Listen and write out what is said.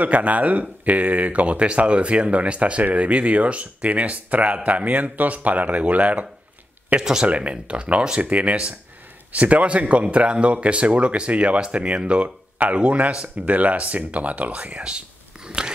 El canal, como te he estado diciendo en esta serie de vídeos, tienes tratamientos para regular estos elementos, ¿no? Si te vas encontrando, que seguro que sí, ya vas teniendo algunas de las sintomatologías.